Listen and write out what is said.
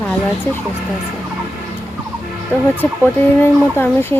ভালো আছে, সুস্থ আছে। তো হচ্ছে প্রতিদিনের মতো আমি সেই